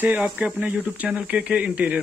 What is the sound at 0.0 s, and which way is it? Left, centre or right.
Speech, centre.